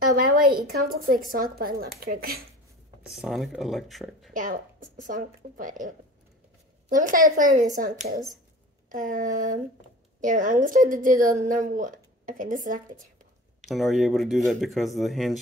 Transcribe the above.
Oh, by the way, it kind of looks like Sonic but electric. Sonic Electric. Yeah, Sonic but... Let me try to put it in Sonic pose. Yeah, I'm gonna try to do the number one. Okay, this is actually terrible. And are you able to do that because of the hinge?